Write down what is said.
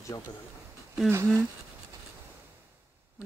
Jumping in it. Mm-hmm.